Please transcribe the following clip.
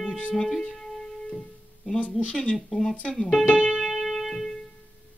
Будете смотреть, у нас глушение полноценного.